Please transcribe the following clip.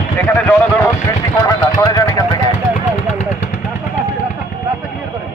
এখানে জনদুর্ভোগ সৃষ্টি করবেন না, সরে যান এখান থেকে।